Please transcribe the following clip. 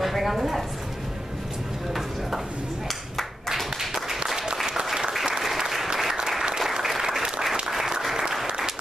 Bring on the next.